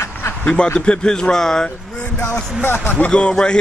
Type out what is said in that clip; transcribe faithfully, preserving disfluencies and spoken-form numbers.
We about to pimp his ride. Million dollars now. We going right here.